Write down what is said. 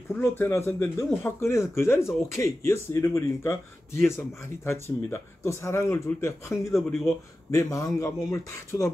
불로 태어났는데 너무 화끈해서 그 자리에서 오케이, yes 이래버리니까 뒤에서 많이 다칩니다. 또 사랑을 줄 때 확 믿어버리고 내 마음과 몸을 다 주다.